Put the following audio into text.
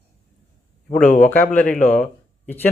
ఇప్పుడు వొకాబులరీలో ఇచ్చిన